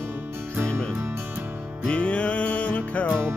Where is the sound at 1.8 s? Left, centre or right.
Left.